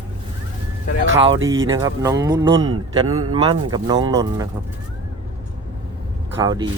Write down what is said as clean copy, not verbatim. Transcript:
ข่าวดีนะครับ น้องมุนุ่นจะมั่นกับน้องนนท์นะครับ ข่าวดี